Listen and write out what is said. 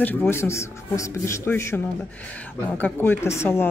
8, господи, что еще надо? Какой-то салат.